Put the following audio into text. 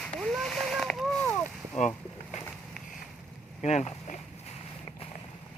Wala man ako. Oh. Kinan.